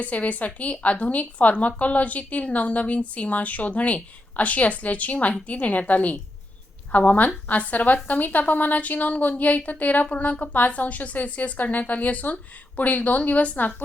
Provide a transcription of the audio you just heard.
सेवेसाठी आधुनिक फार्माकोलॉजीतील नवनवीन सीमा शोधणे अशी असल्याची माहिती देण्यात आली. हवामान. आज सर्वात कमी तापमानाची नोंद गोंदिया इथं 13.5 अंश सेल्सिअस करण्यात आली असून पुढील 2 दिवस नागपूर.